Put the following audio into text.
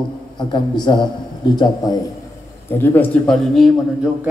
Akan bisa dicapai. Jadi festival ini menunjukkan.